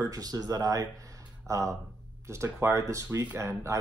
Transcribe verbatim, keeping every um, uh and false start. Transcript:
Purchases that I um, just acquired this week, and I